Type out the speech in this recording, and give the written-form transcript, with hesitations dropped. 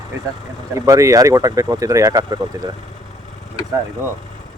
ಹೇಳಿ ಸರ್, ಏನು ಸಮಾಚಾರ? ಈ ಬಾರಿ ಯಾರಿಗೆ ಓಟ್ ಹಾಕ್ಬೇಕು ಅಂತಿದ್ರೆ, ಯಾಕೆ ಹಾಕ್ಬೇಕು ಅಂತಿದ್ರೆ? ನೋಡಿ ಸರ್, ಇದು.